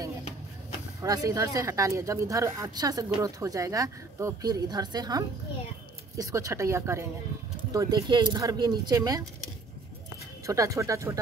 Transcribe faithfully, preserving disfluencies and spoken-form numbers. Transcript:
थोड़ा सा इधर से हटा लिया। जब इधर अच्छा से ग्रोथ हो जाएगा तो फिर इधर से हम इसको छटैया करेंगे। तो देखिए इधर भी नीचे में छोटा छोटा छोटा।